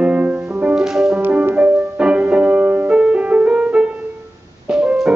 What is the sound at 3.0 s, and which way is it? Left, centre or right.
Music, centre.